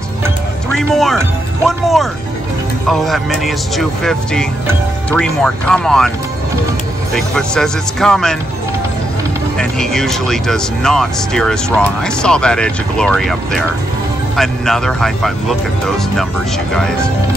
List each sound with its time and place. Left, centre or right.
0.7 s speech: centre
7.2 s speech: centre
9.6 s speech: centre